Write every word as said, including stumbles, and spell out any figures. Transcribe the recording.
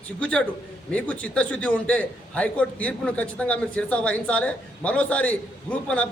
సిగ్గుచేటు. మీకు చిత్తశుద్ధి ఉంటే హైకోర్టు తీర్పును ఖచ్చితంగా మీరు శిరస వహించాలి. మరోసారి గ్రూప్ వన్.